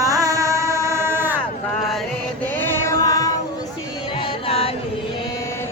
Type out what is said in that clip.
का रे देवा उशीर लावियेला.